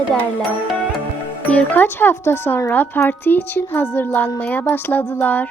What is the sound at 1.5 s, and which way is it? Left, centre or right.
Speech, left.